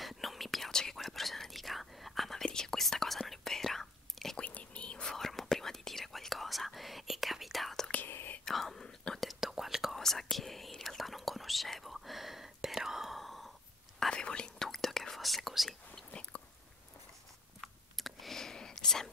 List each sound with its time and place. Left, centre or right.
0.0 s whispering: centre
4.4 s whispering: left; by 7.9 s centre
8.1 s whispering: left
8.5 s whispering: centre
13.9 s whispering: centre
14.7 s whispering: centre
15.9 s whispering: centre
17.6 s whispering: centre